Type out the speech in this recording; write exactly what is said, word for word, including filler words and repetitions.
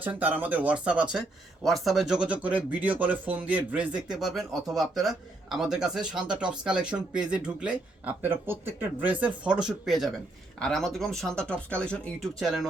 তার আমাদের হোয়াটসঅ্যাপ আছে, হোয়াটসঅ্যাপে যোগাযোগ করে ভিডিও কলে ফোন দিয়ে ড্রেস দেখতে পারবেন, অথবা আপনারা আমাদের কাছে শান্তা টপস কালেকশন পেজে ঢুকলে আপনারা প্রত্যেকটা ড্রেসের ফটোশুট পেয়ে যাবেন। আর আমাদের কম Shanta tops collection YouTube channel.